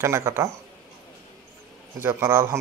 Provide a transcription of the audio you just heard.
কেনাকাটা। এই যে আপনারা।